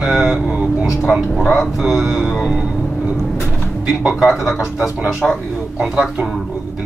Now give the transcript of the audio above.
Un ștrand curat. Din păcate, dacă aș putea spune așa, contractul din